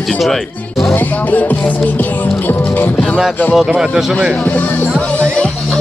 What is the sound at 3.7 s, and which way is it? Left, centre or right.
Speech, centre.